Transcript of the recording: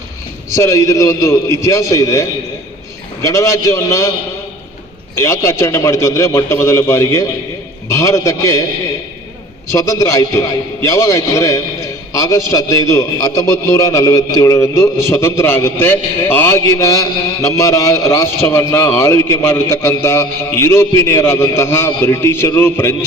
Sir, ಇದರದ ಒಂದು ಇತಿಹಾಸ ಇದೆ. ಗಣರಾಜ್ಯವನ್ನ ಯಾಕೆ ಆಚರಣೆ ಮಾಡ್ತೀವಿ ಅಂದ್ರೆ, ಮೊಟ್ಟ ಮೊದಲ ಬಾರಿಗೆ ಭಾರತಕ್ಕೆ ಸ್ವತಂತ್ರ ಆಯಿತು. ಯಾವಾಗ ಆಯ್ತು ಅಂದ್ರೆ, ಆಗಸ್ಟ್ 15, 1947ರಂದು ಸ್ವತಂತ್ರ ಆಗುತ್ತೆ. ಆಗಿನ ನಮ್ಮ ರಾಷ್ಟ್ರವನ್ನ ಆಳ್ವಿಕೆ ಮಾಡಿರ್ತಕ್ಕಂಥ ಯುರೋಪಿಯನ್ನರಾದಂತಹ ಬ್ರಿಟಿಷರು, ಫ್ರೆಂಚ್.